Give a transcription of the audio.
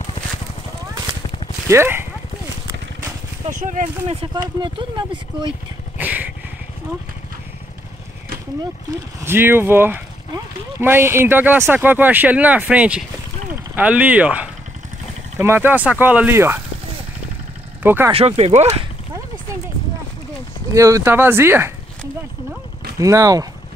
Quê? Aqui. O cachorro veio comer sacola, comeu tudo meu biscoito. Ó. Comeu tudo. Dil, vó. É, mas então aquela sacola que eu achei ali na frente. Ali, ó. Eu matei uma sacola ali, ó. Foi o cachorro que pegou? Olha ver se tem garfo dentro. Tá vazia? Tem garfo não? Não.